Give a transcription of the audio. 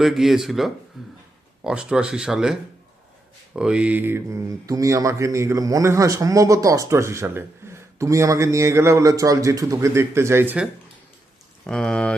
গিয়েছিল 88 সালে, ওই তুমি আমাকে নিয়ে গেলে, মনে হয় সম্ভবত 88 সালে তুমি আমাকে নিয়ে গেলে, বলে চল জেঠু তোকে দেখতে চাইছে।